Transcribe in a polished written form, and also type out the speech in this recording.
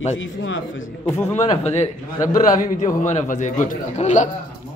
Ifiifuma haffazee. Ufuufuma haffazee, rabbirraa fi miti, ofumaan haffazee. Good. Akkana laa.